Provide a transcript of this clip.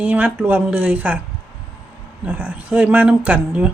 นี้มัดรวมเลยค่ะ นะคะ เคยมาน้ำกันอยู่